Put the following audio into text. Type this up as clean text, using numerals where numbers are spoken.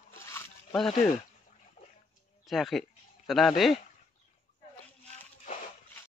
मा जादो? जायाखै, जानाङा दे।